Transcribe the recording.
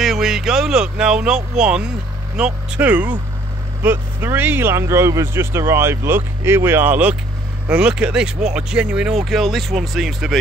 Here we go, look. Now, not one, not two, but three Land Rovers just arrived, look. Here we are, look. And look at this, what a genuine old girl this one seems to be.